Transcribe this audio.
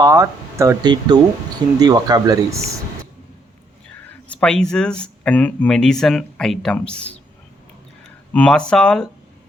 Part 32 Hindi vocabularies. Spices and medicine items. Masal.